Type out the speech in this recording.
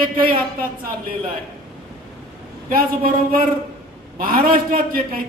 काही आता चाललेलं आहे, त्याचबरोबर महाराष्ट्रात जे काही.